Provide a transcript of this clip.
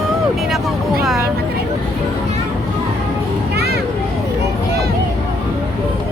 Hindi nakukuha.